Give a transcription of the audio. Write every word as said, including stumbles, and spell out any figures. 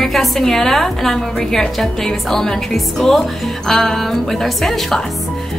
Castaneda, and I'm over here at Jeff Davis Elementary School um, with our Spanish class.